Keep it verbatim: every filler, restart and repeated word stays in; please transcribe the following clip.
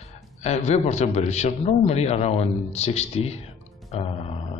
Uh, vapor temperature normally around sixty uh,